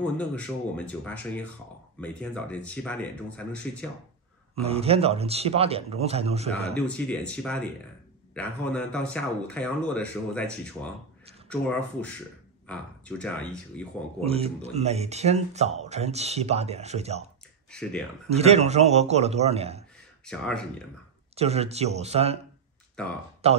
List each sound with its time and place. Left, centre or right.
0.0 s speech: centre
4.6 s speech: centre
7.1 s speech: centre
14.2 s speech: centre
17.6 s speech: centre
18.3 s speech: centre
20.2 s speech: centre
21.4 s speech: centre
23.4 s speech: centre